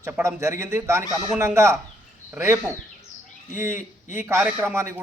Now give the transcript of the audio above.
చెప్పడం జరిగింది. దానికి అనుగుణంగా రేపు ఈ కార్యక్రమాన్ని కూడా.